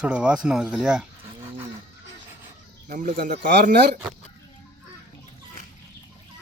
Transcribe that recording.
வாசனை வருது இல்லையா? நம்மளுக்கு அந்த கார்னர்.